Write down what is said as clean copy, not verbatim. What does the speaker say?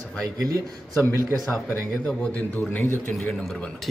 सफाई के लिए सब मिलकर साफ करेंगे तो वो दिन दूर नहीं जब चंडीगढ़ नंबर 1।